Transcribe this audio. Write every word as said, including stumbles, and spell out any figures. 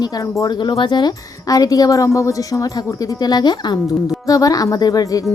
কারণ বর গেল বাজারে। আর এদিকে আবার অম্বুবাচীর সময় ঠাকুরকে দিতে লাগে আমদুম। আবার আমাদের বাড়ির।